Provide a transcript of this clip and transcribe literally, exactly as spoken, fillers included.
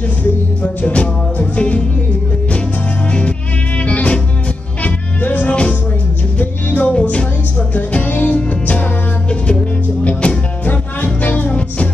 Your feet, but you hardly feel it. There's no stranger, big old snakes, but they ain't the type that hurt you. Not like them.